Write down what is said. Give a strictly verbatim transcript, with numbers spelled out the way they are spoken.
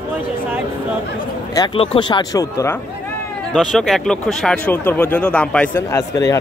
এক লক্ষ ষাট সত্তর। হ্যাঁ দর্শক, এক লক্ষ ষাট সত্তর পর্যন্ত দাম পাইছেন আজকের এই।